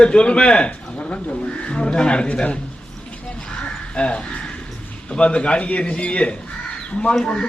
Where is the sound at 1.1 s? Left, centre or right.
Left.